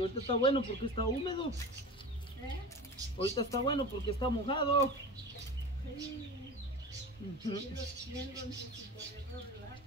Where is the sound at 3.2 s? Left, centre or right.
Centre.